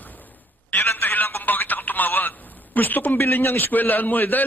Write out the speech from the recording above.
Yan ang dahilan kung bakit ako tumawag. Gusto kong bilhin niyang eskwelahan mo eh dahil